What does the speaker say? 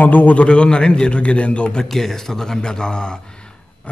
Dovuto ritornare indietro chiedendo perché è stata cambiata.